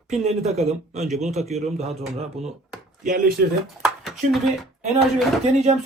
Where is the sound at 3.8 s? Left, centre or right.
Centre.